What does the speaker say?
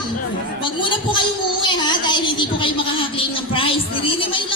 Wag muna po kayong uuwi ha, dahil hindi po kayo makaka-claim ng prize. Nire-remind lang.